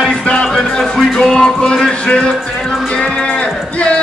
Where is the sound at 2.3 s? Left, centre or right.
Centre; by 4.0 s left.